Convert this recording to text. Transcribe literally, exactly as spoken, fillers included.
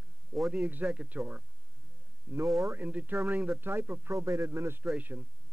or the executor, nor in determining the type of probate administration.